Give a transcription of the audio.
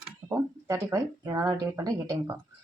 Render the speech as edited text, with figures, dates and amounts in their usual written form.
அப்போ 35 இதனால் டிவைட் பண்ணுறேன் 8.75.